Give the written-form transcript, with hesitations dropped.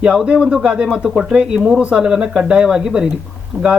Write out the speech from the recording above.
ಯಾವುದೇ ಒಂದು ಗಾದೆ ಮಾತು ಕೊಟ್ಟರೆ ಈ ಮೂರು ಸಾಲುಗಳನ್ನು ಕಡ್ಡಾಯವಾಗಿ ಬರೀರಿ. ಗಾದೆ.